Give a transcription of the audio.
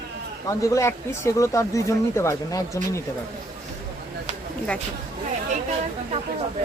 কারণ যেগুলো এক পিস সেগুলো তো আর দুইজন নিতে পারবে না, একজনই নিতে পারবে। দেখেন।